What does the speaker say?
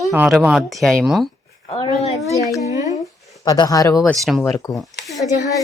6వ అధ్యాయము 6వ అధ్యాయము 16వ వచనము వరకు. 16.